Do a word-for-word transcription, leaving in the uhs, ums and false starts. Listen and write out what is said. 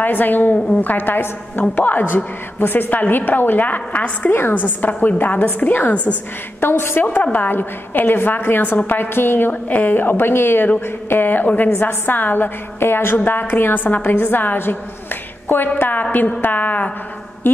Faz aí um, um cartaz. Não pode. Você está ali para olhar as crianças, para cuidar das crianças. Então, o seu trabalho é levar a criança no parquinho, é ao banheiro, é organizar a sala, é ajudar a criança na aprendizagem, cortar, pintar.